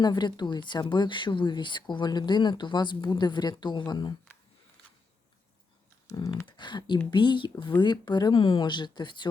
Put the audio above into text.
Врятується, або якщо ви військова людина, то вас буде врятовано. От. І бій ви переможете в цьому.